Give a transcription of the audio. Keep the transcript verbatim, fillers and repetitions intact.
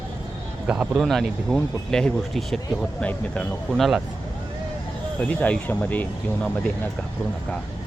घाबरून आणि भिवून कुठल्याही गोष्टी शक्य होत नाहीत मित्रांनो. कुणालाच कधीच आयुष्यामध्ये, जीवनामध्ये ना घाबरू नका.